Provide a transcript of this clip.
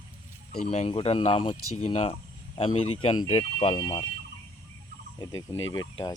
এই ম্যাঙ্গোটার নাম হচ্ছে কিনা আমেরিকান রেড পালমার। এ দেখুন এই বেডটা।